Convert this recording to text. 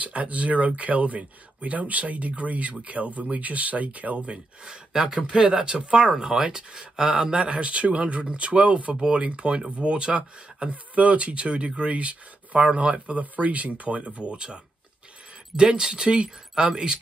At 0 Kelvin. We don't say degrees with Kelvin, we just say Kelvin. Now compare that to Fahrenheit, and that has 212 for boiling point of water and 32 degrees Fahrenheit for the freezing point of water. Density is